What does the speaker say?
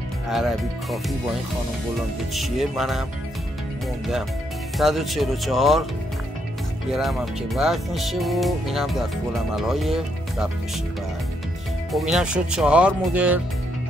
Arabic coffee با این خانم بلنده چیه، منم موندم. 144 گرم هم که وزنشه و اینم دستورالعمل های ثبتشه. بله. خب اینم شد 4 مدل.